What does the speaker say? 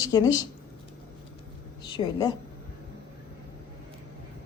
Geniş. Şöyle.